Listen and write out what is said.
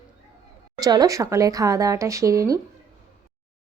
চলো সকালের খাওয়া দাওয়াটা সেরে নিই।